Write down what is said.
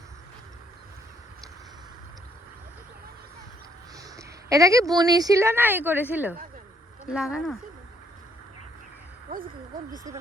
এটা কি বুনিছিল না এই করেছিল লাগানো?